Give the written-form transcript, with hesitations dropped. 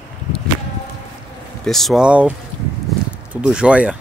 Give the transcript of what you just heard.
Pessoal, tudo jóia.